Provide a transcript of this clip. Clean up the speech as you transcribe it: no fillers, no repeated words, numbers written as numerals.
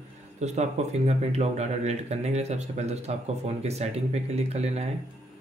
दोस्तों आपको fingerprint lock data delete करने के लिए सबसे पहले दोस्तों आपको फ़ोन की सेटिंग पे क्लिक कर लेना है।